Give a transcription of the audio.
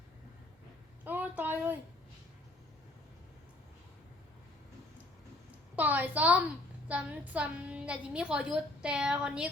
โอ้ ตายเลย ตายซ้ำ ซ้ำ ซ้ำ น่าจะมีข้อหยุด แต่คราวนี้